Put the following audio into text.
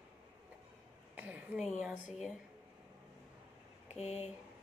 नहीं, यहाँ से ये के।